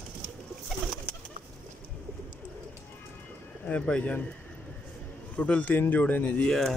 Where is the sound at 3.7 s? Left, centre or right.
Centre.